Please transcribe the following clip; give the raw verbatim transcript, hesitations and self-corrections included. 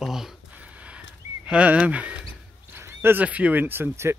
Um, there's a few hints and tips.